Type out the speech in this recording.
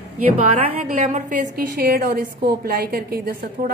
ये 12 है glamour face की शेड और इसको अप्लाई करके इधर से थोड़ा।